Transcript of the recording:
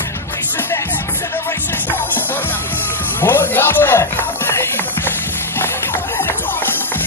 Bun, bravo!